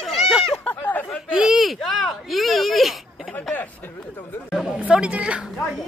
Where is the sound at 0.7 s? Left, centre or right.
Left.